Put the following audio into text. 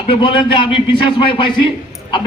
আপনি বলেন যে আমি বিশেষ ভাই পাইছি, আপনি।